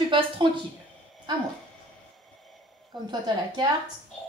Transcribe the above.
Tu passes tranquille. À moi. Comme toi, t'as la carte.